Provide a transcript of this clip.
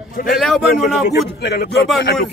Men lè yo ban nou l an goud, yo ban nou l.